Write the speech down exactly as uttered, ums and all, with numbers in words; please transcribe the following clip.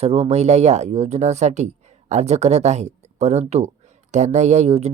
सर्व महिला या योजनासाठी अर्ज करत आहेत, परंतु त्यांना या योजने.